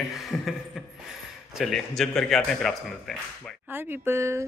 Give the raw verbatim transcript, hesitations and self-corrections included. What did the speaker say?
चलिए जिम करके आते हैं, फिर आपसे मिलते हैं। Bye. Hi people.